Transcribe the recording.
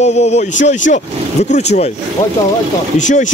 Во, во, еще, еще. Выкручивай. Еще, еще.